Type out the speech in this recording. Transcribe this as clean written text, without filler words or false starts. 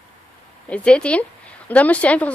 Ihr seht ihn. Und dann müsst ihr einfach